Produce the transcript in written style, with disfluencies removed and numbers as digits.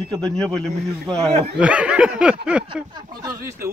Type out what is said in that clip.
Никогда не были, мы не знаем. Ну, даже если.